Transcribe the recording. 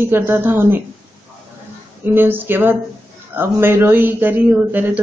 करता था उन्हें। उसके बाद अब मैं रोई करी वो करे तो।